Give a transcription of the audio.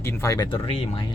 กินไฟแบตเตอรี่ไหม